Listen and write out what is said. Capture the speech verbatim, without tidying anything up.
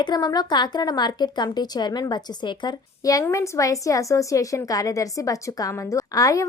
కార్యక్రమంలో Kakinada market committee chairman Bachu Sekhar, young men's Vysya association కార్యదర్శి బచ్చు కామందు, ఆర్య.